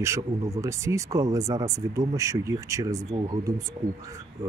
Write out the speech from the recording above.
У Новоросійську, але зараз відомо, що їх через Волгодонську.